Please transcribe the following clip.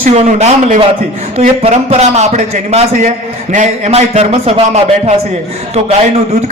ઋષિઓનું નામ લેવાથી. તો એ પરંપરામાં આપણે જન્મ્યા છીએ ને એમાંય ધર્મસભામાં બેઠા છીએ, તો ગાયનું દૂધ.